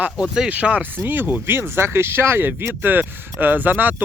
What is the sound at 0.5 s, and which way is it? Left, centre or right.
Speech, right.